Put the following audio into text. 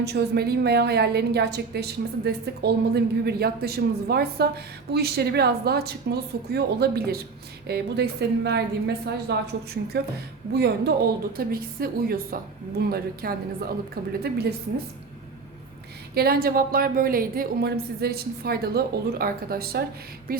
Çözmeliyim veya hayallerinin gerçekleştirmesine destek olmalıyım gibi bir yaklaşımınız varsa bu işleri biraz daha çıkmaza sokuyor olabilir. Bu destenin verdiği mesaj daha çok çünkü bu yönde oldu. Tabii ki size uyuyorsa bunları kendinize alıp kabul edebilirsiniz. Gelen cevaplar böyleydi. Umarım sizler için faydalı olur arkadaşlar. Bir